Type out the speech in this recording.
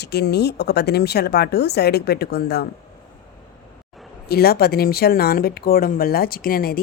చికెన్ని ఒక 10 నిమిషాల పాటు సైడ్కి పెట్టుకుందాం. ఇలా 10 నిమిషాలు నానబెట్టుకోవడం వల్ల చికెన్ అనేది